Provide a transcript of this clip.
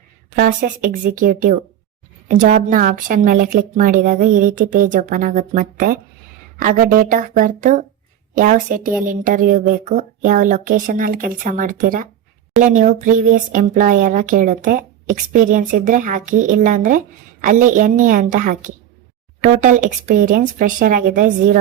Process executive ಜಾಬ್ನ option ಮೇಲೆ click ಮಾಡಿದಾಗ ಈ ರೀತಿ ಪೇಜ್ ಓಪನ್ ಆಗುತ್ತೆ ಮತ್ತೆ. ಆಗ date of birth, ಯಾವ ಸಿಟಿಯಲ್ಲಿ ಇಂಟರ್ವ್ಯೂ ಬೇಕು, ಯಾವ ಲೊಕೇಶನಲ್ಲಿ ಕೆಲಸ ಮಾಡ್ತೀರಾ, ಅಲ್ಲೇ ನೀವು ಪ್ರೀವಿಯಸ್ ಎಂಪ್ಲಾಯರ ಕೇಳುತ್ತೆ. ಎಕ್ಸ್ಪೀರಿಯನ್ಸ್ ಇದ್ದರೆ ಹಾಕಿ, ಇಲ್ಲಾಂದರೆ ಅಲ್ಲಿ NA ಅಂತ ಹಾಕಿ. Total experience fresher ಆಗಿದೆ 0.